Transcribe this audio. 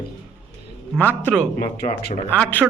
মাত্র মাত্র 800 টাকা। 800।